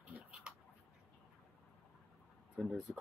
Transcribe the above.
真的是。